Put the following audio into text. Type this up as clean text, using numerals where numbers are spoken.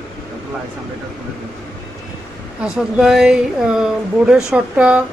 তারপর লাইস আমরা এটা খুলে দিচ্ছি। আসাদ ভাই বোর্ডের শটটা।